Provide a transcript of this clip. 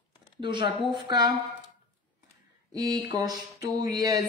Duża główka i kosztuje